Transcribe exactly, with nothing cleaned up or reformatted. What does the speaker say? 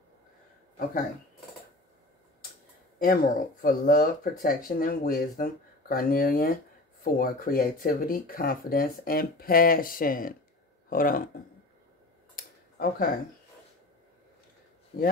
Okay. Emerald for love, protection, and wisdom. Carnelian for creativity, confidence, and passion. Hold on. Okay. Yeah.